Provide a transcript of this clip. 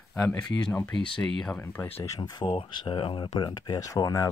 If you're using it on PC, you have it in PlayStation 4, so I'm going to put it onto PS4 now.